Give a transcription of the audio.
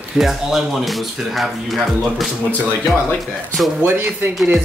Yeah. All I wanted was to have you have a look where someone would say like, yo, I like that. So what do you think it is